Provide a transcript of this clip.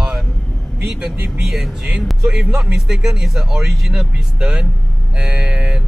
On B20B engine. So if not mistaken, it's an original piston, and